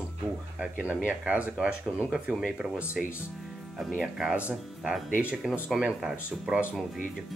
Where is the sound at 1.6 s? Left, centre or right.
Right.